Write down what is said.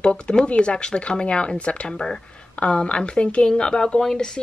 The movie is actually coming out in September. I'm thinking about going to see